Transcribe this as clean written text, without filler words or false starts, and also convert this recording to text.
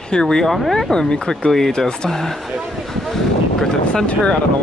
Here we are. Let me quickly just go to the center. I don't know.